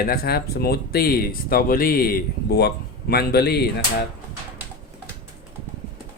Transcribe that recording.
นะครับสมูทตี้สตรอเบอรี่บวกมันเบอรี่นะครับ